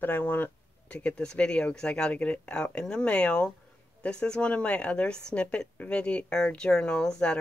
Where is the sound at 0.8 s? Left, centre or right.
Left.